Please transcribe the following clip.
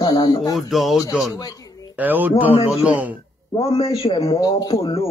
Lánàá. Hold on, hold on, ẹ hold on, Ọlọ́run. Wọ́n mẹ́sọ̀ ẹ̀ mọ́ polo.